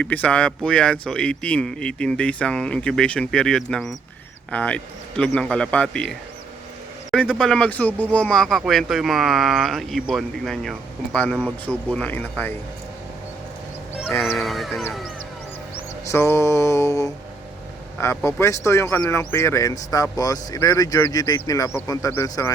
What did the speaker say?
Pipisa po yan. So 18 days ang incubation period ng itlog ng kalapati. Ganito pala magsubo mo mga kakwento yung mga ibon. Tignan nyo kung paano magsubo ng inakay. Ayan, makita nyo. So, popwesto yung kanilang parents, tapos i-regurgitate nila papunta doon sa